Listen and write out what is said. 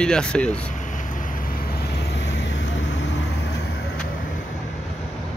Aceso.